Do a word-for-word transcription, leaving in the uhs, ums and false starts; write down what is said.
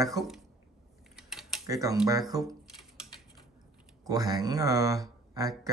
Khúc, cây cần ba khúc của hãng uh, a ca.